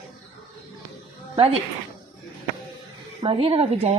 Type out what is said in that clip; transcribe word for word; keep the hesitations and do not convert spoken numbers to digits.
മതി മതിയുടെ പപ്പി.